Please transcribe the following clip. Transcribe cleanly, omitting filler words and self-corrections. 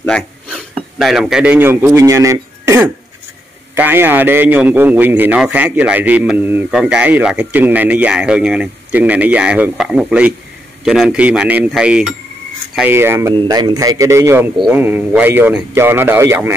Đây, đây là một cái đế nhôm của Win nha anh em. Cái đế nhôm của Win thì nó khác với lại riêng mình con cái là cái chân này nó dài hơn nha anh em, chân này nó dài hơn khoảng 1 ly, cho nên khi mà anh em thay mình đây, mình thay cái đế nhôm của quay vô này cho nó đỡ giọng này.